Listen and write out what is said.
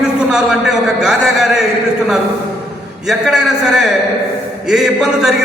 వినిపిస్తున్నారు అంటే ఒక గాజా గారే వినిపిస్తున్నారు. ఎక్కడైనా సరే ఏ ఇబ్బంది జరిగినా.